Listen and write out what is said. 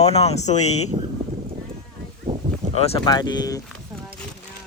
น้องซุย เออ สบายดี สบายดีพี่น้อ